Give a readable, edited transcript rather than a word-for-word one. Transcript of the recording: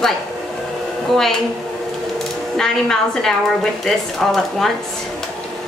Like going 90 miles an hour with this all at once.